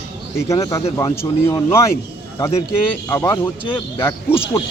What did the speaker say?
এইখানে তাদের বাঞ্ছনীয় নয়। তাদেরকে আবার হচ্ছে ব্যাকপুশ করতে।